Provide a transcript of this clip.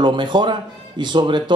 Lo mejora y sobre todo.